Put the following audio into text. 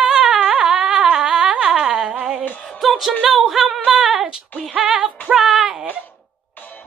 Don't you know how much we have cried?